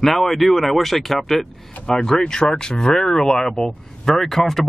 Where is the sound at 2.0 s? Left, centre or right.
Centre.